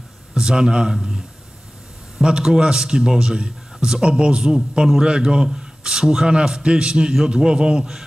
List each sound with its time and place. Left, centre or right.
0.3 s speech: centre
2.2 s a man's voice: centre